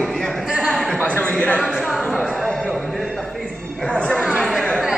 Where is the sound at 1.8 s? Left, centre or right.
Centre.